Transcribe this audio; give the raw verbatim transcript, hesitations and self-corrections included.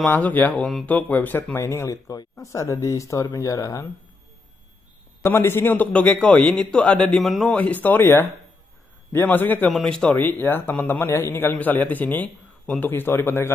Masuk ya untuk website mining Litecoin. Masa ada di history penjarahan? Teman, di sini untuk Dogecoin itu ada di menu history ya. Dia masuknya ke menu history ya, teman-teman ya. Ini kalian bisa lihat di sini untuk history penarikan.